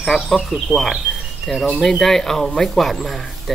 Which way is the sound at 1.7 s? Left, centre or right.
Centre.